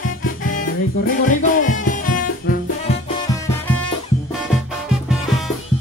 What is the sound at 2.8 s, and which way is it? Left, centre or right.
Music, centre.